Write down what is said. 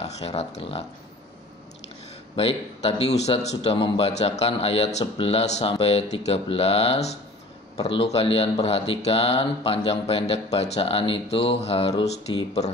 akhirat kelak. Baik, tadi Ustadz sudah membacakan ayat 11 sampai 13. Perlu kalian perhatikan, panjang pendek bacaan itu harus diperhatikan.